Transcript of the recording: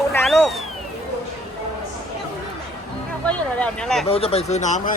นะลูก ก็อยู่แถวๆนี้แหละ เดี๋ยวไม่รู้จะไปซื้อน้ำให้